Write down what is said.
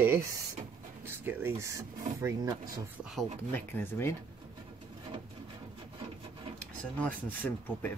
This, just get these three nuts off that hold the mechanism in. It's a nice and simple bit of